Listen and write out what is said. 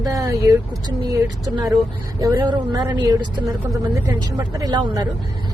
కూర్చుని ఏడుస్తున్నారు, ఎవరెవరు ఉన్నారని ఏడుస్తున్నారు, కొంతమంది టెన్షన్ పడుతున్నారు, ఇలా ఉన్నారు.